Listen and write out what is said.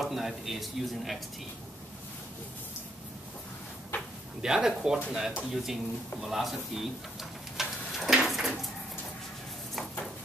Coordinate is using xt. The other coordinate using velocity.